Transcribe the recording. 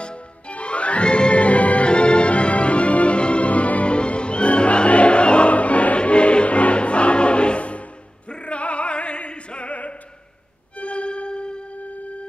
Preiset.